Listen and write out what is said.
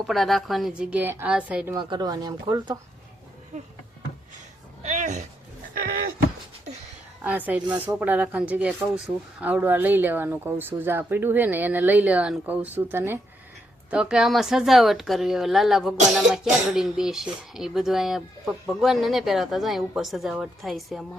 કપડાં રાખવાની જગ્યાએ આ સાઈડમાં કરવાની. આમ ખોલતો, આ સાઈડમાં ચોપડા રાખવાની જગ્યાએ કહું છું, આવડું આ લઈ લેવાનું કહું છું. જા પડ્યું છે ને એને લઈ લેવાનું કહું છું તને. તો કે આમાં સજાવટ કરવી. હવે લાલા ભગવાન આમાં ક્યાં ઘડીને બેસે? એ બધું અહીંયા ભગવાનને નહીં પહેરાતા, જો અહીં ઉપર સજાવટ થાય છે આમાં.